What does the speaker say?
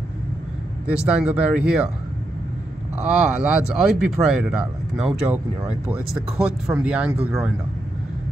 This dangleberry here. Ah, lads, I'd be proud of that, like, no joking you, right? But it's the cut from the angle grinder.